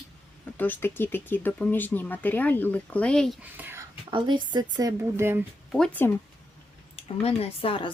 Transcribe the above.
Тож такі допоміжні матеріали, клей. Але все це буде потім. У мене зараз.